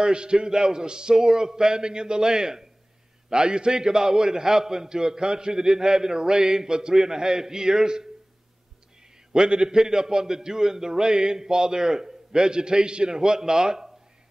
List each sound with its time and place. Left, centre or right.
0.0 s a man's voice: right
9.5 s a man's voice: right